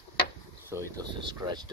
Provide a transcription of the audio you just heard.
So it doesn't scratch the